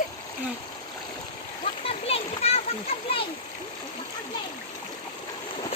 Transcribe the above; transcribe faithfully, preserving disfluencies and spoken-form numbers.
Baktableng kita, baktableng. Baktableng.